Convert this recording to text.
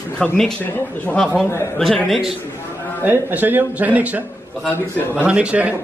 Ik ga ook niks zeggen, dus we gaan gewoon, we zeggen niks. Hé, Celio, we zeggen niks, hè? We gaan niks zeggen. We gaan niks zeggen.